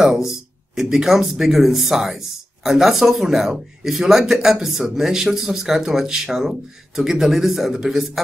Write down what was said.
Cells, it becomes bigger in size. And that's all for now. If you like the episode, make sure to subscribe to my channel to get the latest and the previous.